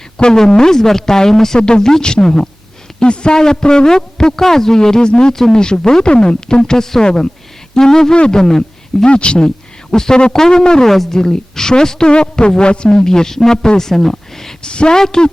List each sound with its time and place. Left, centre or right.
0.3 s speech: left
1.5 s a man's voice: left
3.0 s a man's voice: left
5.3 s speech: centre
5.5 s a man's voice: left
8.1 s speech: left
8.4 s a man's voice: centre
9.0 s speech: left
9.9 s a man's voice: left
10.8 s speech: centre
11.1 s a man's voice: left
13.1 s a man's voice: centre
14.6 s speech: left
14.9 s a man's voice: centre